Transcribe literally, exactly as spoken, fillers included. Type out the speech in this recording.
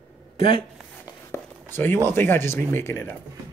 Okay? So you won't think I just be making it up.